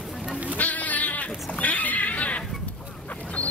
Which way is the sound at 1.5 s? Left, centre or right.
Left.